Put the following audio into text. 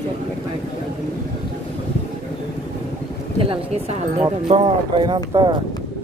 పిల్లలకి మొత్తం ట్రైన్ అంతా.